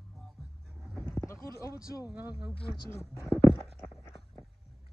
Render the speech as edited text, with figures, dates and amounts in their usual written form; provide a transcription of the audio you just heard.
Nakun, omochu, ngang upwe mochu.